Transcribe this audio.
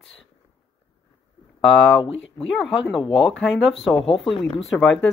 We are hugging the wall, kind of, so hopefully we do survive this.